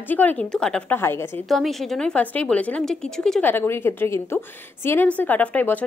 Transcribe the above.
করে কিন্তু কাট অফটা হাই গেছে। তো আমি সেজন্যই ফার্স্টেই বলেছিলাম যে কিছু কিছু ক্যাটাগরির ক্ষেত্রে কিন্তু সিএনএমসির কাট অফটা এবছর।